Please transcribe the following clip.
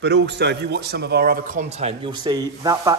But also, if you watch some of our other content, you'll see that back